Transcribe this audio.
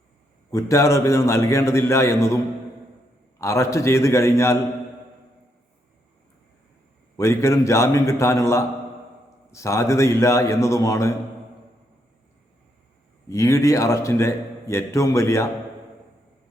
കുറ്റാരോപിതന് നൽകേണ്ടതില്ല എന്നതും അറസ്റ്റ് ചെയ്തു കഴിഞ്ഞാൽ ഒരിക്കലും ജാമ്യം കിട്ടാനുള്ള സാധ്യതയില്ല എന്നതുമാണ് ED അറസ്റ്റിന്റെ ഏറ്റവും വലിയ.